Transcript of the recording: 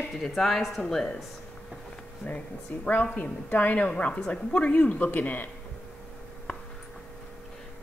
Shifted its eyes to Liz. And there you can see Ralphie and the dino, and Ralphie's like, what are you looking at?